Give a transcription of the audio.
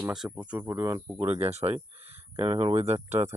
মাসে প্রচুর পরিমাণ পুকুরে গ্যাস হয়, কারণ এখন ওয়েদারটা।